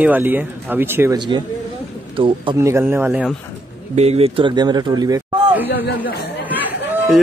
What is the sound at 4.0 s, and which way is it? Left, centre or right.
A man's voice, right.